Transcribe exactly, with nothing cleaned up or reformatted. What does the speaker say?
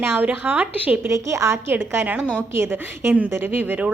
ആ ഒരു ഹാർട്ട് ഷേപ്പിലേക്ക് ആക്കിയെടുക്കാനാണ് നോക്കിയത്. എന്തൊരു വിവരമുള്ള.